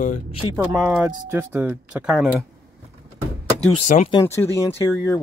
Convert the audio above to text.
Cheaper mods just to kind of do something to the interior.